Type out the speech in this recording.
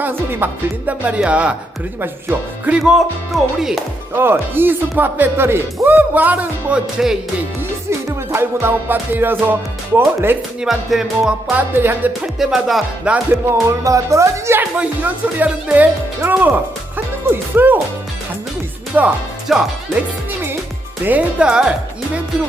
소리 막 들린단 말이야. 그러지 마십시오. 그리고 또 우리 이스파 배터리, 뭐 말은 뭐 제 이게 이스 이름을 달고 나온 배터리라서 뭐 렉스님한테 뭐 배터리 한 대 팔 때마다 나한테 뭐 얼마가 떨어지냐 뭐 이런 소리 하는데, 여러분 받는 거 있어요. 받는 거 있습니다. 자, 렉스님이 매달 이벤트로.